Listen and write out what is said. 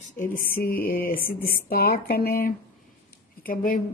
Ele se destaca, né? Fica bem.